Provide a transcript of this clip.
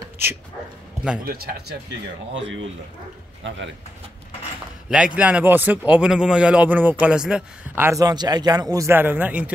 Mana. Ular charchab kelgan hozir yo'ldan. Mana qarang. Layklarni bosib, obuna bo'lmaganlar obuna bo'lib qolasizlar. Arzonchi akani o'zlari bilan.